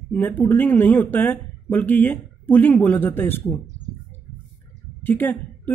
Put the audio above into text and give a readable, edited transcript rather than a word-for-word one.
Puddling नहीं होता है, बल्कि ये पुलिंग बोला जाता है इसको, ठीक है। तो